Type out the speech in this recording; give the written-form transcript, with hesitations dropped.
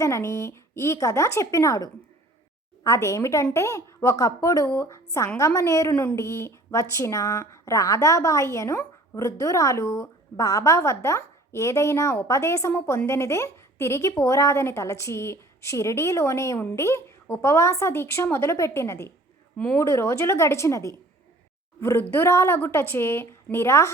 ఈ కథ చెప్పినాడు. అదేమిటంటే, ఒకప్పుడు సంగమనేరు నుండి వచ్చిన రాధాబాయి అను వృద్ధురాలు బాబా వద్ద ఏదైనా ఉపదేశము పొందనిదే తిరిగి పోరాదని తలచి షిరిడీలోనే ఉండి ఉపవాస దీక్ష మొదలుపెట్టినది. 3 రోజులు గడిచినది. వృద్ధురాలగుటచే నిరాహార.